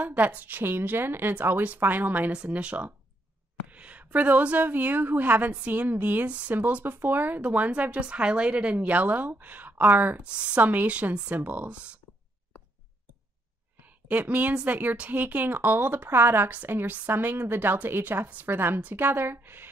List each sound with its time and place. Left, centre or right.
0.0 s speech: right
2.3 s speech: centre
6.5 s speech: right
10.2 s speech: centre
10.6 s speech: right
14.0 s speech: right